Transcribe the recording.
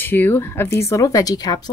Two of these little veggie capsules.